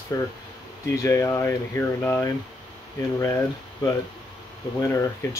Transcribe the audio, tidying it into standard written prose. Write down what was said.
For DJI and a Hero9 in red, but the winner can